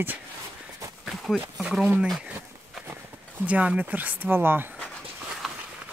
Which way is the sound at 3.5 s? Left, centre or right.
Right.